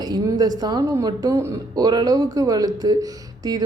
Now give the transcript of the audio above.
இந்த ஸ்தானம் மட்டும் ஓரளவுக்கு வலுத்து தீது.